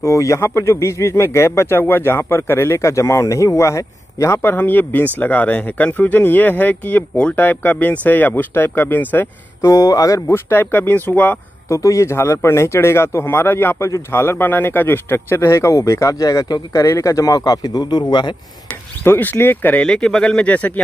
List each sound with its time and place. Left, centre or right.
0.0 s speech: left
11.7 s speech: left
17.4 s a man's voice: left
19.0 s speech: left
19.9 s speech: centre